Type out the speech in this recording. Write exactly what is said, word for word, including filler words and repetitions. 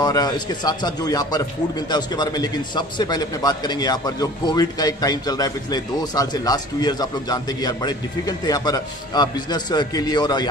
और इसके साथ साथ जो यहाँ पर फूड मिलता है उसके बारे में। लेकिन सबसे पहले अपने बात करेंगे यहाँ पर जो कोविड का एक टाइम चल रहा है पिछले दो साल से, last two years आप लोग जानते हैं कि यार बड़े डिफिकल्ट थे यहाँ पर बिजनेस के लिए और।